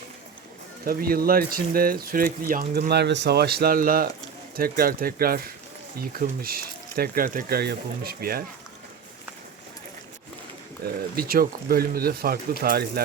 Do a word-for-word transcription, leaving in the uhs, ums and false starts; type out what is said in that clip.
Tabi yıllar içinde sürekli yangınlar ve savaşlarla tekrar tekrar yıkılmış, tekrar tekrar yapılmış bir yer. Ee, Birçok bölümü de farklı tarihler.